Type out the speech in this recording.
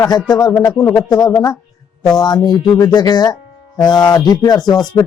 খাইতে পারবে না, কোনো করতে পারবে না। তো আমি ইউটিউবে দেখে ডিপিআরসি হসপিটাল।